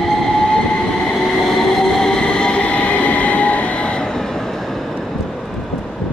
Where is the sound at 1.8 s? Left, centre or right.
Left.